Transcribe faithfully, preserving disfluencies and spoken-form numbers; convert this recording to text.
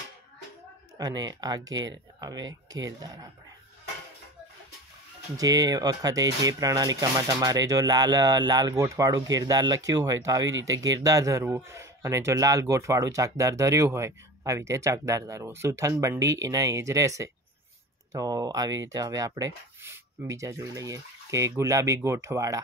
અને આ ઘેર, હવે ઘેરદાર આપણે જે વખતે જે પ્રણાલિકામાં તમારે જો લાલ લાલ ગોઠવાળું ઘેરદાર લખ્યું હોય તો આવી રીતે ઘેરદાર ધરવું, અને જો લાલ ગોઠવાળું ચાકદાર ધર્યું હોય આવી રીતે ચાકદાર ધરવું. સુથન બંડી એના એ જ રહેશે. તો આવી રીતે હવે આપણે બીજા જોઈ લઈએ કે ગુલાબી ગોઠવાળા.